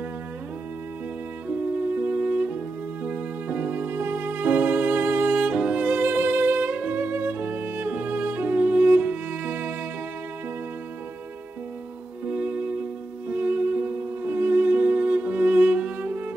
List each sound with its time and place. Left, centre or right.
1.8 s music: right
5.4 s music: centre
12.3 s music: right